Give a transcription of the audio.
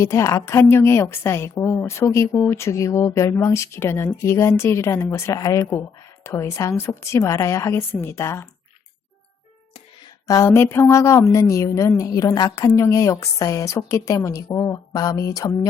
다 악한 영의 역사이고 속이고 죽이고 멸망시키려는 이간질이라는 것을 알고 더 이상 속지 말아야 하겠습니다. 마음의 평화가 없는 이유는 이런 악한 영의 역사에 속기 때문이고 마음이 점령